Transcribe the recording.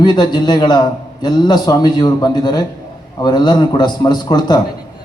ವಿವಿಧ ಜಿಲ್ಲೆಗಳ ಎಲ್ಲ ಸ್ವಾಮೀಜಿಯವರು ಬಂದಿದ್ದಾರೆ. ಅವರೆಲ್ಲರನ್ನು ಕೂಡ ಸ್ಮರಿಸ್ಕೊಳ್ತಾ.